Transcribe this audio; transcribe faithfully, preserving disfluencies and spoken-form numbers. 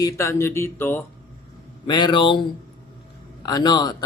Kita nyo dito, merong ano,